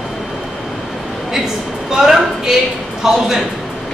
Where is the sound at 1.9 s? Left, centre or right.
Centre.